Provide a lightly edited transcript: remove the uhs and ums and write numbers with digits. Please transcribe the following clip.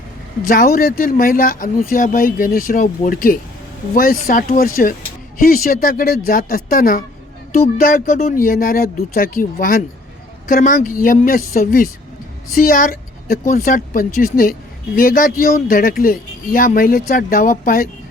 जाहूर येथील महिला अनुसयाबाई गणेशराव बोडके, वय 60 वर्ष, ही शेताकडे जात असताना तुपदाळकडून येणाऱ्या दुचाकी वाहन क्रमांक MS 26 CR 5925ने वेगात येऊन धडकले. या महिलेचा डावा पाय.